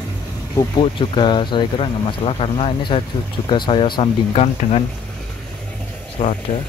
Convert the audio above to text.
Pupuk juga saya kira nggak masalah karena ini saya juga saya sandingkan dengan selada.